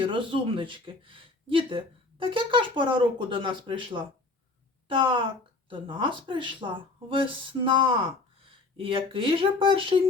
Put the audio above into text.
Розумнички. Діти, так яка ж пора року до нас прийшла? Так, до нас прийшла весна. І який же перший